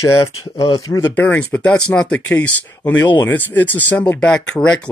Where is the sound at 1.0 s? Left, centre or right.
Left.